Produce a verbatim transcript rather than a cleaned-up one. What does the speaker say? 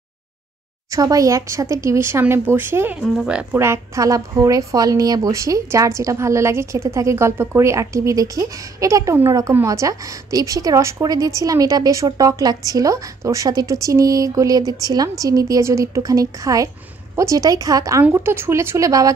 সবাই একসাথে টিভির সামনে বসে পুরো এক থালা ভরে ফল নিয়ে বসি, যার যেটা ভালো লাগে খেতে থাকি, গল্প করি আর টিভি দেখি। এটা একটা অন্যরকম মজা। তো ইপসিকে রস করে দিচ্ছিলাম, এটা বেশ ওর টক লাগছিল, তো ওর সাথে একটু চিনি গলিয়ে দিচ্ছিলাম। চিনি দিয়ে যদি একটুখানি খায়, ও যেটাই খাক, আঙ্গুর তো ছুলে ছুলে বাবা।